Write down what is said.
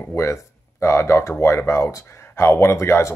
With Dr. White about how one of the guys that